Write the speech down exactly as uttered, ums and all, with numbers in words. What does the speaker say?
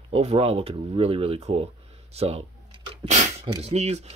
Overall, looking really, really cool. So, I had to sneeze.